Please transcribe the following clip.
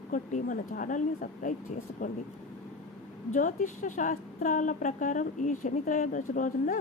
కొట్టి మన ఛానల్ని సబ్స్క్రైబ్ చేసుకోండి. జ్యోతిష్య శాస్త్రాల ప్రకారం ఈ శని త్రయోదశి రోజున.